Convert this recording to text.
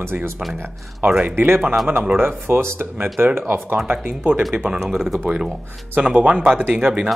Use பண்ணுங்க. Alright, delay பண்ணாமல் நம்மளோட first method of contact import எப்படி பண்ணணுங்கிறதுக்கு போயிடுவோம். ஸோ நம்பர் 1 பார்த்துட்டீங்க அப்படின்னா